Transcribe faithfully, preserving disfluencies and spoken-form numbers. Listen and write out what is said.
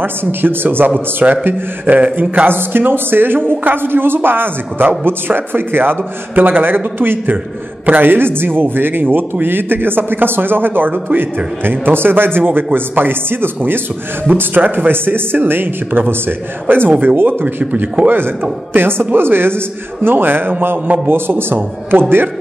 Sentido você usar Bootstrap é, em casos que não sejam o caso de uso básico, tá? O Bootstrap foi criado pela galera do Twitter, para eles desenvolverem o Twitter e as aplicações ao redor do Twitter. Tá? Então você vai desenvolver coisas parecidas com isso, Bootstrap vai ser excelente para você. Vai desenvolver outro tipo de coisa, então pensa duas vezes, não é uma, uma boa solução. Poder